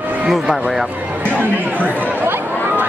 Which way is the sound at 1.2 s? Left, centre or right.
Right.